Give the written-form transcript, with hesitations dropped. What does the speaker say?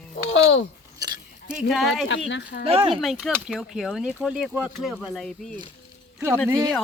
โอ้ พี่คะไอ้ที่ นะคะ ไอ้ที่มันเคลือบเขียวๆนี่เขาเรียกว่าเคลือบอะไรพี่ เคลือบนี้